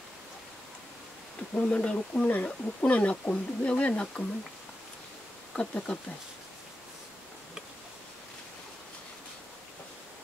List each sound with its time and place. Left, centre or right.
1.5 s speech: left
5.6 s speech: left